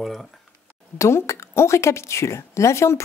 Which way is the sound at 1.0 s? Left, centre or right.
Left.